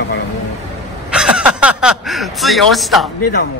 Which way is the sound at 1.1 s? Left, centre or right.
Centre.